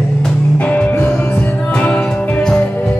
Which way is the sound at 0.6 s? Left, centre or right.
Left.